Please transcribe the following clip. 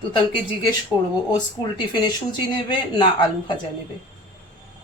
তুতানকে জিজ্ঞেস করবো ও স্কুল টিফিনে সুজি নেবে না আলু ভাজা নেবে।